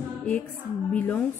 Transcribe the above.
X belongs.